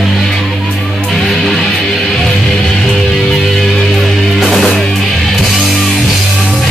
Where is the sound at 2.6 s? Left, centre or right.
Centre.